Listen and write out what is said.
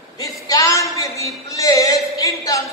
This can be replaced in terms